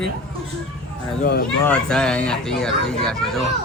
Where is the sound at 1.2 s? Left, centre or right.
Left.